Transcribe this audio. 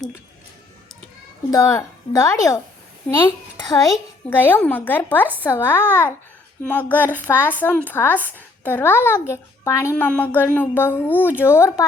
દોડ્યો ને થઈ ગયો મગર પર સવાર. મગર ફાસમ ફાસ તરવા લાગ્યો. પાણીમાં મગરનું બહુ જોર.